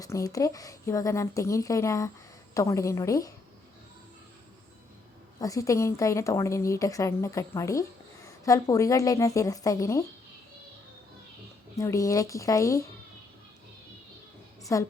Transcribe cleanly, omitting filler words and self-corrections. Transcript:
ಸ್ನೇಹಿತರೆ, ಇವಾಗ ನಾನು ತೆಂಗಿನಕಾಯಿನ ತೊಗೊಂಡಿದ್ದೀನಿ ನೋಡಿ. ಹಸಿ ತೆಂಗಿನಕಾಯಿನ ತೊಗೊಂಡಿದ್ದೀನಿ, ನೀಟಾಗಿ ಸಣ್ಣ ಕಟ್ ಮಾಡಿ. ಸ್ವಲ್ಪ ಹುರಿಗಡಲೆನ ಸೇರಿಸ್ತಾ ಇದ್ದೀನಿ ನೋಡಿ. ಏಲಕ್ಕಿಕಾಯಿ ಸ್ವಲ್ಪ.